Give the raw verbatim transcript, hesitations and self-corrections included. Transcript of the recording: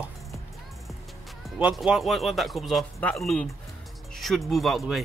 Once, once, once that comes off, that lube should move out the way.